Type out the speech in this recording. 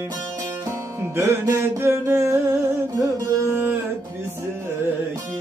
Döne döne nöbet bize.